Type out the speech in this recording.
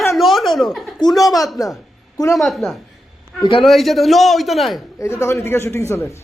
No, no, no, কোনো মাত না, কোনো মাত না। এখানে এই যে নো, ওই তো নাই, এই যে তখন এদিকে শুটিং চলে।